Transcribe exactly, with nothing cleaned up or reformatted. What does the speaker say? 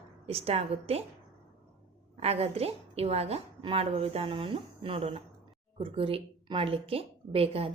ಇಷ್ಟ ಆಗುತ್ತೆ. ಹಾಗಾದರೆ ಇವಾಗ ಮಾಡುವ ವಿಧಾನವನ್ನು ನೋಡೋಣ. ಕುರ್ಕುರಿ ಮಾಡಲಿಕ್ಕೆ ಬೇಕಾದ.